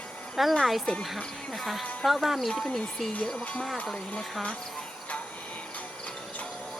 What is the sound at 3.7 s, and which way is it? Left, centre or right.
Speech, left.